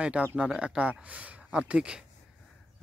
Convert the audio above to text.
এটা আপনার একটা আর্থিক।